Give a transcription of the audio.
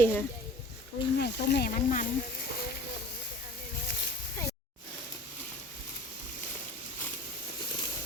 ฮะ ตัวใหญ่ตัวแม่มัน